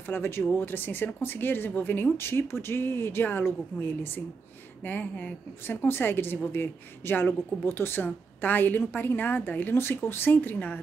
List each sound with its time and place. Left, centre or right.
0.0 s a woman's voice: left